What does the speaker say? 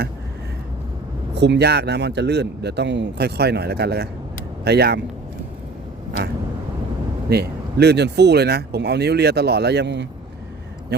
คุมยากนะมันจะลื่น เดี๋ยวต้องค่อยๆหน่อยแล้วกัน พยายาม อ่ะ นี่ลื่นจนฟู่เลยนะ ผมเอานิ้วเลียตลอดแล้วยัง